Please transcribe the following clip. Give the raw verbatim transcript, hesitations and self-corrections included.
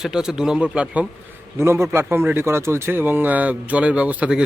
সেটা হচ্ছে দু নম্বর প্ল্যাটফর্ম। দু নম্বর প্ল্যাটফর্ম রেডি করা চলছে এবং জলের ব্যবস্থা থেকে।